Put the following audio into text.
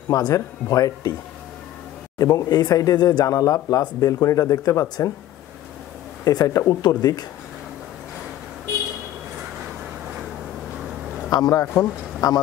মাঝের ভয়েডটি। এবং এই সাইডে যে জানালা প্লাস বেলকনিটা দেখতে পাচ্ছেন, এই সাইডটা উত্তর দিক। আমরা এখন আমাদের